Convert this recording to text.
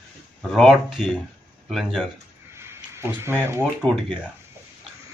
Rod थी plunger, उसमें वो टूट गया।